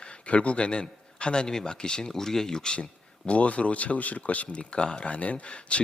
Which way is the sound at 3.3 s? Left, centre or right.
Left.